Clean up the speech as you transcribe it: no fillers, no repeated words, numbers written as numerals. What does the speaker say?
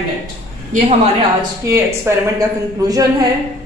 ये हमारे आज के एक्सपेरिमेंट का कंक्लूजन है।